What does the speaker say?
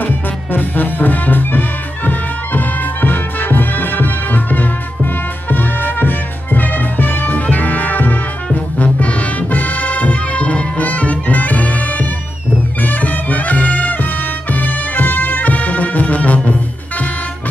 (no speech)